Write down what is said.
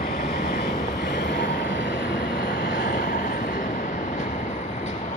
(no speech)